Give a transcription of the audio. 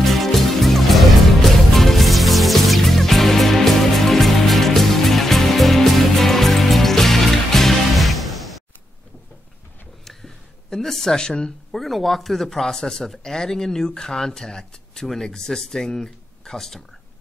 In this session, we're going to walk through the process of adding a new contact to an existing customer.